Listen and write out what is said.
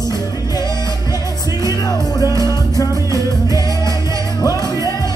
Yeah. Sing it out and I'm coming, yeah. Oh yeah.